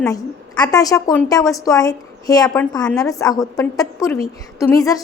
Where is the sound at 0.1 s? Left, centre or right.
Centre.